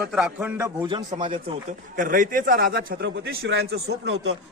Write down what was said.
तर अखंड बहुजन समाजाचं होतं, तर रयतेचा राजा छत्रपती शिवरायांचं स्वप्न होतं.